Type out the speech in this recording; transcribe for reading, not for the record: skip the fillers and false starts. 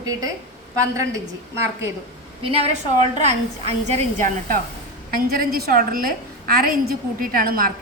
കൂട്ടിയിട്ട് 12 inch mark ചെയ്തു. പിന്നെ അവരെ ഷോൾഡർ 5.5 ഇഞ്ചാണ് കേട്ടോ. 5.5 ഇഞ്ച് ഷോൾഡറിൽ അര ഇഞ്ച് കൂട്ടിയിട്ടാണ് മാർക്ക്.